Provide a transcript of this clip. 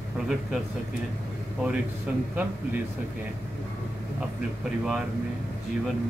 प्रकट कर सकें और एक संकल्प ले सकें अपने परिवार में, जीवन में।